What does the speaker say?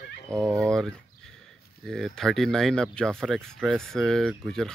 और ये 39 अब जाफ़र एक्सप्रेस गुजर।